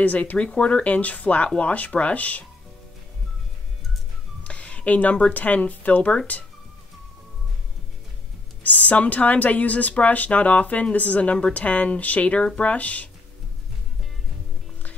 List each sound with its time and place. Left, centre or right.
0.0 s speech: left
0.4 s speech: left
0.9 s speech: left
4.4 s a sound: left
5.3 s speech: left
8.6 s speech: left